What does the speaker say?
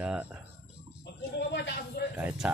Kahit sa